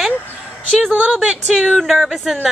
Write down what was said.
She was a little bit too nervous in